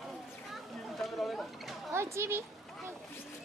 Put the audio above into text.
おい、ちび。